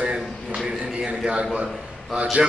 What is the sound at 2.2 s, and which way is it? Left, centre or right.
Speech, right.